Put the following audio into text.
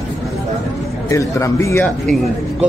El tranvía en